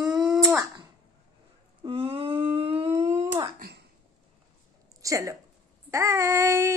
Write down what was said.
चलो बाय।